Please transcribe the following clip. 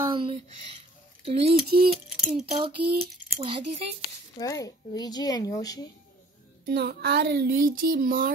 Luigi and Toki. What, how do you say it? Right, Luigi and Yoshi. No, add Luigi, Mario.